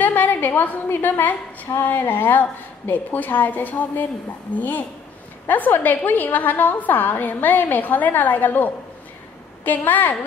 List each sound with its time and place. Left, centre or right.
0.0 s a woman's voice: left